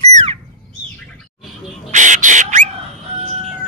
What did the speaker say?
(no speech)